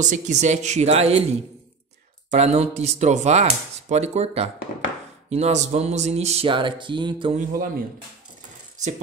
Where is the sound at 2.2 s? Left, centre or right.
Right.